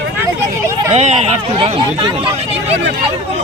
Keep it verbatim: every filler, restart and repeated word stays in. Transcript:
হ্যাঁ, একটু দাঁড়ান, বলতে দেন।